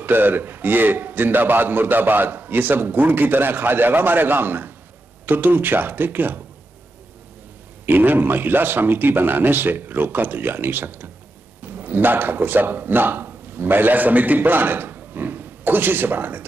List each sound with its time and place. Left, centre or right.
0.0 s a man's voice: right
7.8 s speech: right